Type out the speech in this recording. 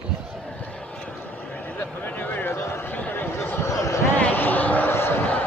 你在旁边这个位置都能听到这种。哎。